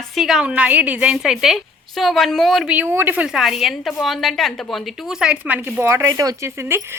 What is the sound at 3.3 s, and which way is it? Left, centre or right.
A woman's voice, centre.